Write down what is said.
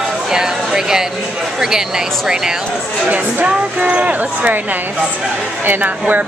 Yeah, we're getting nice right now. It's getting darker. It looks very nice. And we're